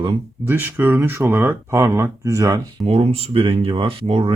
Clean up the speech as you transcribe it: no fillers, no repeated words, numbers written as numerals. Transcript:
Dış görünüş olarak parlak, güzel, morumsu bir rengi var. Mor.